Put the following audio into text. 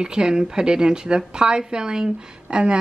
You can put it into the pie filling and then